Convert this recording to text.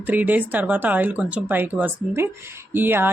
3 days తర్వాత oil కొంచెం పైకి వస్తుంది. ఈ